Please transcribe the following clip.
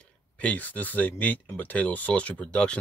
Peace. This is a meat and potato sorcery production.